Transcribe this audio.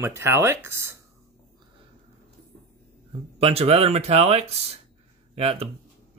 Metallics. A bunch of other metallics. Got the